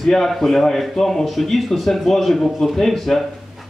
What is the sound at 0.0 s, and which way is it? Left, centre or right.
A man's voice, centre.